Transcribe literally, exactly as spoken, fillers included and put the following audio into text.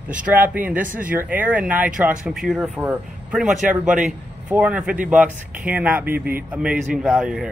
The strapping, this is your air and nitrox computer for pretty much everybody. four hundred fifty bucks, cannot be beat. Amazing value here.